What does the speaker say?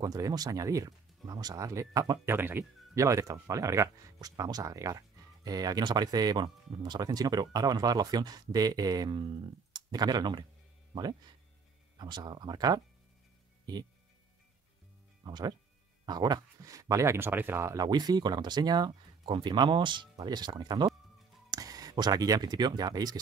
Cuando le demos a añadir, vamos a darle... Ah, bueno, ya lo tenéis aquí, ya lo ha detectado, ¿vale? Agregar. Pues vamos a agregar. Aquí nos aparece, bueno, nos aparece en chino, pero ahora nos va a dar la opción de cambiar el nombre, ¿vale? Vamos a marcar y vamos a ver. Ahora, ¿vale? Aquí nos aparece la wifi con la contraseña, confirmamos, ¿vale? Ya se está conectando. Pues ahora aquí ya en principio ya veis que